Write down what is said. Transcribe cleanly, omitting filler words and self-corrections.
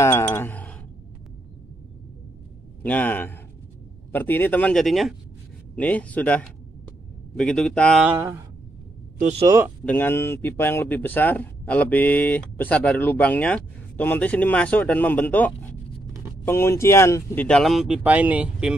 Nah, seperti ini teman jadinya. Ini sudah begitu kita tusuk dengan pipa yang lebih besar dari lubangnya, otomatis ini masuk dan membentuk penguncian di dalam pipa ini,